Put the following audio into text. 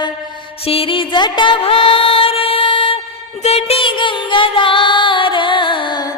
Shri जटाभार, जटी Gangadhar.